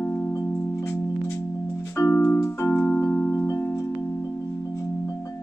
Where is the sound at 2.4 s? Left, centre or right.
Left.